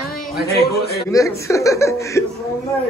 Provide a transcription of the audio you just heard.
Hey, go, hey. Next.